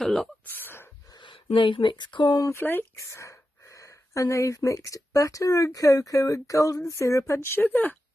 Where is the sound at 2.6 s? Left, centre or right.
Left.